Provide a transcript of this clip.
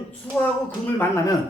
수하고 금을 만나면.